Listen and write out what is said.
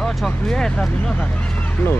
ဆီဃံသးပ့ၤနီၣ်သး